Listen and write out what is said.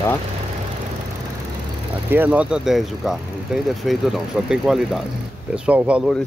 Tá? Aqui é nota 10 o carro, não tem defeito não, só tem qualidade. Pessoal, o valor